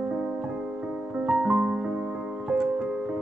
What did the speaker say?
(no speech)